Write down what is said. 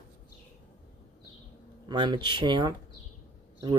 My Machamp.